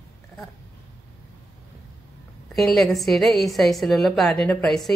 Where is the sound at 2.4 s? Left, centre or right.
Centre.